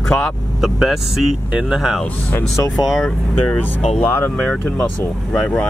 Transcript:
Cop the best seat in the house. And so far, there's a lot of American muscle right where I